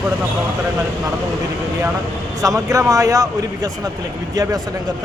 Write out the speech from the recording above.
പ്രവർത്തനങ്ങൾ നടന്നുകൊണ്ടിരിക്കുകയാണ്. സമഗ്രമായ ഒരു വികസനത്തിലേക്ക് വിദ്യാഭ്യാസ രംഗത്ത്.